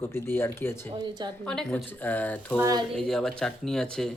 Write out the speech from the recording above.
Copy দিয়ে আর কি আছে, থোর, এই যে আবার চাটনি আছে।